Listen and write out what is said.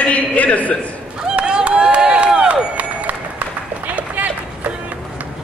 Innocents.